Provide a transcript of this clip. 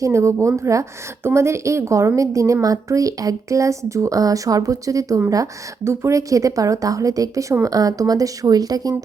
নেব। বন্ধুরা, তোমাদের এই গরমের দিনে মাত্রই এক গ্লাস শরবত যদি তোমরা দুপুরে খেতে পারো, তাহলে দেখবে তোমাদের শরীরটা কিন্তু।